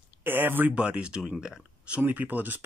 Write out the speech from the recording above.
Everybody's doing that. So many people are just